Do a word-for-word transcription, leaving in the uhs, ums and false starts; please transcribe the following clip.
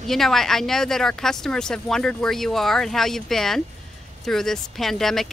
You know, I, I know that our customers have wondered where you are and how you've been through this pandemic.